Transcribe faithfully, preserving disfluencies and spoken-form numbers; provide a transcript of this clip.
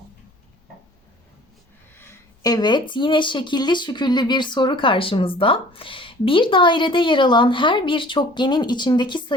Evet, yine şekilli şüküllü bir soru karşımızda. Bir dairede yer alan her bir çokgenin içindeki sayı